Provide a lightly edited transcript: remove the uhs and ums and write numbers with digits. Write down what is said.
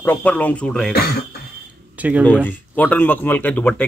Proper long suit रहेगा। ठीक है लो जी, कॉटन मखमल के दुपट्टे।